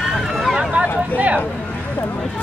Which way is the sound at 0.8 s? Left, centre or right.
Right.